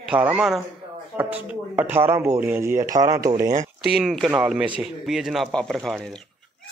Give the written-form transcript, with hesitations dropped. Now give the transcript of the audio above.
18 माना 18 बोरियां जी, 18 तोड़े हैं 3 कनाल में से। भी ये जनाब पापड़ खा रहे हैं इधर।